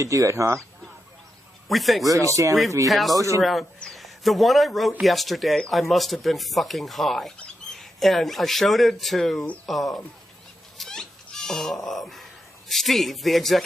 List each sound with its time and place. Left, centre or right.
0.0 s speech: right
1.7 s speech: centre
2.0 s speech: right
2.9 s speech: centre
3.2 s speech: right
3.9 s speech: centre